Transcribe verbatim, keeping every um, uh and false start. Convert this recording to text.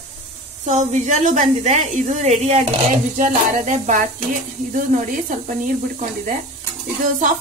So ವಿಜಲು ಬಂದಿದೆ, ಇದು ready ಆಗಿದೆ. ವಿಜಲ್ ಆರದೆ ಬಾಕಿ. ಇದು ನೋಡಿ ಸ್ವಲ್ಪ ನೀರ್ ಬಿಟ್ಕೊಂಡಿದೆ. ಇದು ಸಾಫ್ಟ್.